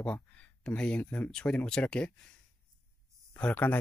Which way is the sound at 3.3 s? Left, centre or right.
Left.